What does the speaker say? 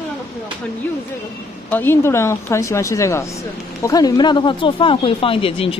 很用这个。哦，印度人很喜欢吃这个。是。我看你们那的话，做饭会放一点进去。